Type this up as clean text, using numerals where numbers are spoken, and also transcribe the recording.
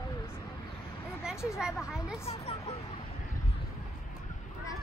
And the bench is right behind us.